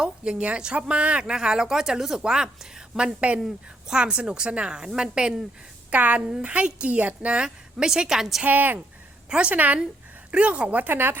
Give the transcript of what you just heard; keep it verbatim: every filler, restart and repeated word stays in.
อย่างเงี้ยชอบมากนะคะ แล้วก็จะรู้สึกว่ามันเป็นความสนุกสนาน มันเป็นการให้เกียรตินะ ไม่ใช่การแช่ง เพราะฉะนั้นเรื่องของวัฒนธรรม